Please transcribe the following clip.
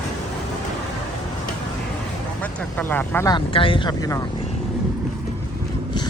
ออกมาจากตลาดมาลานไก่ครับพี่น้อง